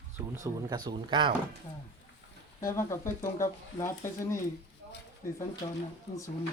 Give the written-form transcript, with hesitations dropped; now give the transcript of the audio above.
00 กับ 09 จ้า แต่มันก็ไปตรงกับรหัสไปรษณีย์ที่สัญจรน่ะ 00